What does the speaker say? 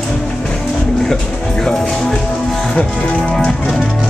Go.